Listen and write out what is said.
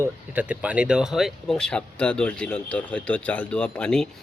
এটাতে পানি দেওয়া হয় এবং সপ্তাহ 10 দিন অন্তর হয়তো চাল দেওয়া পানি।